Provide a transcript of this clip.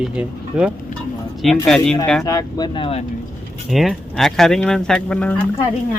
છે જો ઝીણકા ઝીણકા. શાક બનાવવાનું. હે, આખા રીંગણાનું શાક બનાવવાનું? આખા રીંગણા.